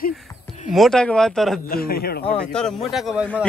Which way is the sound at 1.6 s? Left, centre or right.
Left.